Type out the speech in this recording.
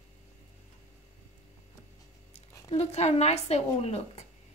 Look how nice they all look.